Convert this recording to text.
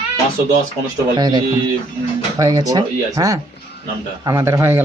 510 constable কি হয়ে গেছে। বড় ই আছে হ্যাঁ, নামটা আমাদের হয়ে গেল।